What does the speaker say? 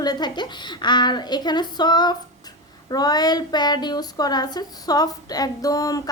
থাকে। আর এখানে soft royal pad use করা আছে, সফট একদম।